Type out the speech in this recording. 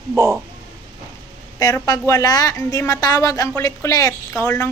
Bo. Pero pag wala, hindi matawag ang kulit-kulit. Kahol ng